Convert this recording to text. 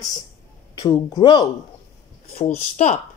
To grow. Full stop.